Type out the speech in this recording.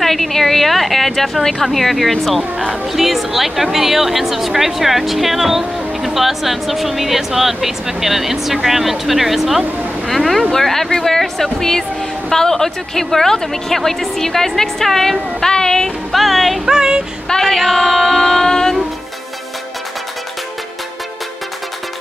Exciting area, and definitely come here if you're in Seoul. Please like our video and subscribe to our channel. You can follow us on social media as well, on Facebook and on Instagram and Twitter as well. We're everywhere, so please follow Otoque World, and we can't wait to see you guys next time. Bye. Bye. Bye. Bye, y'all.